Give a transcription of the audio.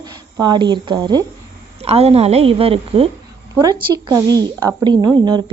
பாடியிருக்காரு. அதனால் இவருக்கு புரட்சி கவி அப்படின்னு இன்னொரு.